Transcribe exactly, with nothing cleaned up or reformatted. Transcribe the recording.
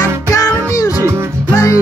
Kind of music.